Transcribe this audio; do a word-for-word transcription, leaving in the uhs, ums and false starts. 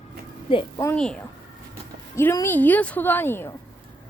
네, 뻥이에요. 이름이 이은서도 아니에요.